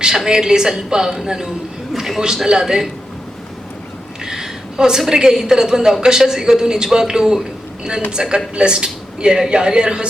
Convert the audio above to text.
ಕ್ಷಮೆ ಇರಲಿ, ಸ್ವಲ್ಪ ನಾನು ಎಮೋಷ್ನಲ್ ಆದೆ. ಹೊಸಬರಿಗೆ ಈ ಥರದ್ದು ಒಂದು ಅವಕಾಶ ಸಿಗೋದು ನಿಜವಾಗ್ಲೂ ನನ್ನ ಸಖತ್ ಬ್ಲೆಸ್ಡ್. ಯಾರ್ಯಾರು ಹೊಸ.